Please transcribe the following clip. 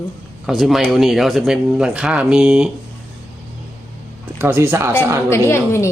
เขาสิใหม่กว่านี้ เดี๋ยวสิเป็นหลังคามี เขาสิสะอาดสะอ้านกว่านี้เนาะ แต่หนูก็เรียนอยู่น